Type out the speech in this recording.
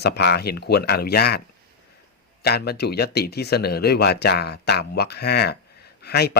สภาเห็นควรอนุญาต การบรรจุญัตติที่เสนอด้วยวาจาตามวรรค 5ให้